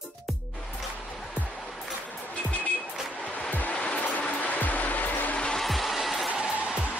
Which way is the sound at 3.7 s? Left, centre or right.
Left.